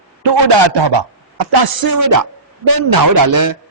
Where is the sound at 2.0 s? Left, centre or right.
Right.